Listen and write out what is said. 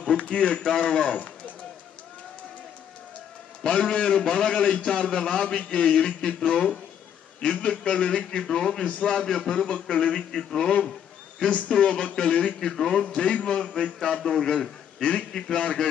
முக்கிய காரணம் பல்வேறு மதங்களை சார்ந்த நாம் இங்கே இருக்கின்றோம். இந்துக்கள் இருக்கின்றோம், இஸ்லாமிய பெருமக்கள் இருக்கின்றோம், கிறிஸ்துவ மக்கள் இருக்கின்றோம், ஜெயின் மதத்தை சார்ந்தவர்கள் இருக்கின்றார்கள்.